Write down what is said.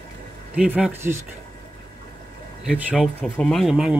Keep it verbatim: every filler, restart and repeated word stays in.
Det er faktisk lidt sjovt, for for mange, mange,